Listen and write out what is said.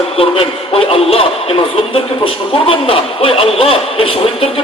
করবেন। ওই আল্লাহ এই মাজলুমদেরকে প্রশ্ন করবেন না? ওই আল্লাহ এই শহীদদেরকে।